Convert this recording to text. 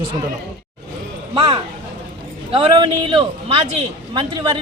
చూసుకుంటున్నాం. మా గౌరవనీయులు మాజీ మంత్రివర్యులు.